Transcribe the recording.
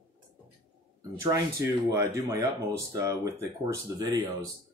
I'm trying to do my utmost with the course of the videos.